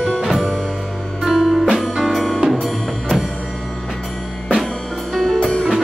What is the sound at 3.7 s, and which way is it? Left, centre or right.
Music, centre.